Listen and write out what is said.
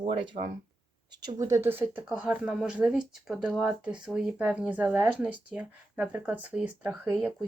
Говорить вам, що буде досить така гарна можливість подолати свої певні залежності, наприклад, свої страхи, якусь.